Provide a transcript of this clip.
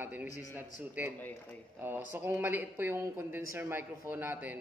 Natin, which is not suited. Okay. Oh, so kung maliit po yung condenser microphone natin,